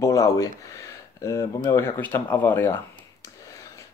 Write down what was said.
Bolały, bo miołech jakoś tam awaryjŏ.